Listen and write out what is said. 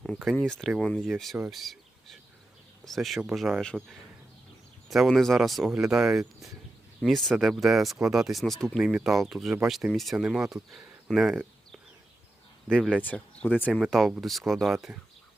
Вон каністри вон є, все, що бажаєш. От. Це вони зараз оглядають місце, де буде складатись наступний метал. Тут вже, бачите, місця нема, тут вони дивляться, куди цей метал будуть складати.